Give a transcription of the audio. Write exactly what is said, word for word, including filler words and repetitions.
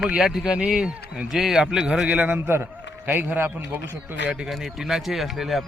मग या ठिकाणी जे आपले घर गेल्यानंतर काही घरं आपण बघू शकतो की या ठिकाणी टिनाचे असलेले.